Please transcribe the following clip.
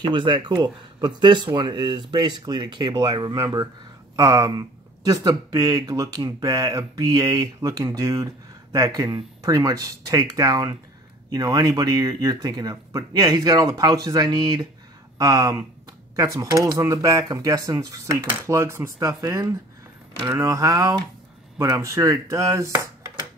He was that cool. But this one is basically the Cable I remember. Just a big looking a BA looking dude that can pretty much take down, you know, anybody you're thinking of. But yeah, he's got all the pouches I need. Got some holes on the back, I'm guessing, so you can plug some stuff in. I don't know how, but I'm sure it does.